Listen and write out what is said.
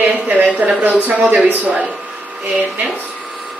Este evento, la producción audiovisual. Neus.